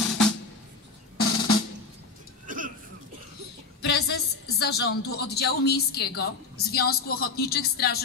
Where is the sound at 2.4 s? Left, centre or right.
Right.